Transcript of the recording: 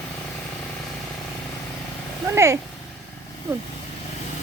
นู่นเด นู่น